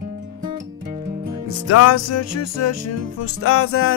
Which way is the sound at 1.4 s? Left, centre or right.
Left.